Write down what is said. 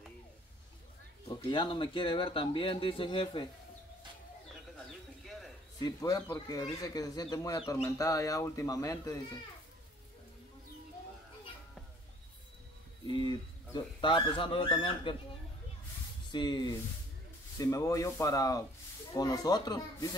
Porque ya no me quiere ver tan bien, dice jefe. Sí, pues, porque dice que se siente muy atormentada ya últimamente, dice. Y yo estaba pensando yo también que si me voy yo para con los otros, dice.